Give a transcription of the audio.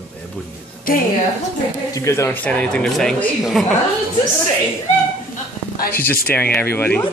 É bonito. Do you guys don't understand anything they're saying? She's just staring at everybody.